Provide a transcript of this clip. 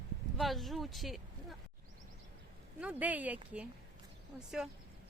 Важучі. Ну, деякі. Ось.